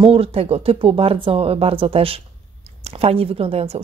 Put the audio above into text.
Mur tego typu, bardzo, bardzo też fajnie wyglądający.